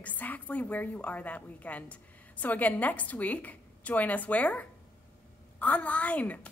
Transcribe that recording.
Exactly where you are that weekend. So again, next week, join us where? Online.